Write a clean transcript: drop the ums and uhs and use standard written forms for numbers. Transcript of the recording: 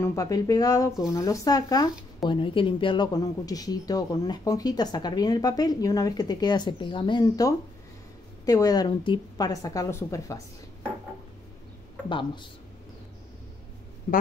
Un papel pegado que uno lo saca. Bueno, hay que limpiarlo con un cuchillito o con una esponjita, sacar bien el papel y una vez que te queda ese pegamento, te voy a dar un tip para sacarlo súper fácil. Vamos.